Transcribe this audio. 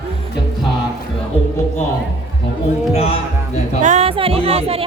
ยังขาดองค์ประกอบขององค์พระนะครับ สวัสดีค่ะสวัสดี